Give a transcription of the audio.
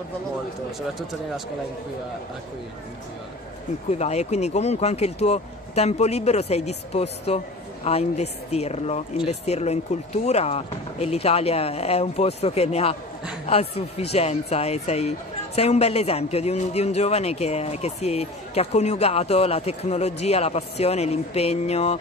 Molto, soprattutto nella scuola in cui vado. In cui vai, e quindi comunque anche il tuo tempo libero sei disposto a investirlo in cultura, e l'Italia è un posto che ne ha a sufficienza, e sei un bel esempio di un giovane che ha coniugato la tecnologia, la passione, l'impegno.